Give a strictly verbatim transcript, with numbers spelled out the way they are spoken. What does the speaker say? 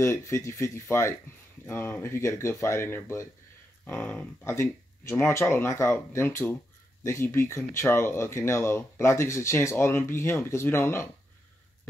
Good fifty fifty fight um, if you get a good fight in there. But um, I think Jermall Charlo knock out them two. I think he beat Charlo, uh, Canelo. But I think it's a chance all of them beat him because we don't know.